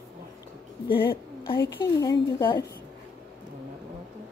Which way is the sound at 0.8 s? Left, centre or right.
Left.